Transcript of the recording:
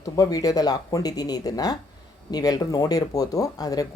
ತುಂಬ ವೀಡಿಯೋದಲ್ಲಿ ಹಾಕ್ಕೊಂಡಿದ್ದೀನಿ ಇದನ್ನು, ನೀವೆಲ್ಲರೂ ನೋಡಿರ್ಬೋದು. ಆದರೆ.